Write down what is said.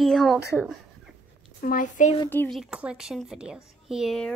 Haul 2. My favorite DVD collection videos. Here.